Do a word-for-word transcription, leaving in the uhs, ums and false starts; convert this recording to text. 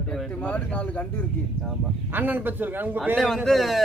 எட்டு மாடு நாலு கண்டு இருக்கு. ஆமா. அண்ணன் பத்தி சொல்லுங்க. உங்க பேர் வந்து.